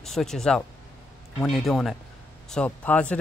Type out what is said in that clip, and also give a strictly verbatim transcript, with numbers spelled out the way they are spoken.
switches out when you're doing it. So positive.